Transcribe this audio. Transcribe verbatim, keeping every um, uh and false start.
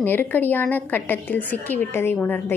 நெருக்கடியான கட்டத்தில் சிக்கிவிட்டதை உணர்ந்த.